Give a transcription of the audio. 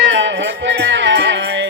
વપરાય.